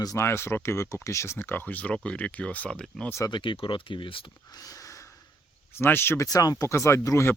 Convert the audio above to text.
Не знає сроки викопки часника, хоч з року і рік його садить. Ну, це такий короткий відступ. Значить, обіцяв вам показати друге.